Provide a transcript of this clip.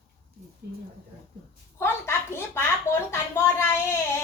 คนกับผีป่าปนกันบ่ได้